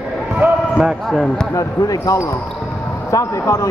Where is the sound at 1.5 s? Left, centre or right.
Left.